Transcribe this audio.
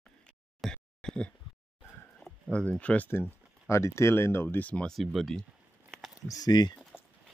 That's interesting. At the tail end of this massive body, you see.